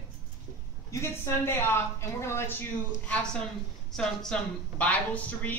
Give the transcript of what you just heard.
You get Sunday off, and we're going to let you have some Bibles to read.